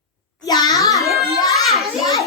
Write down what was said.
Ya.